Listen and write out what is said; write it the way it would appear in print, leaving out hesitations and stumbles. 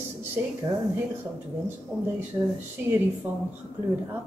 Zeker een hele grote wens om deze serie van gekleurde